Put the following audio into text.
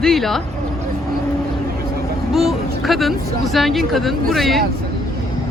Adıyla bu kadın, bu zengin kadın burayı